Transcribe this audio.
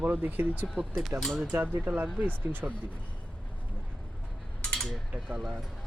আবারও দেখিয়ে দিচ্ছি প্রত্যেকটা, আপনাদের যার যেটা লাগবে স্ক্রিনশট দিবেন। যে একটা কালার।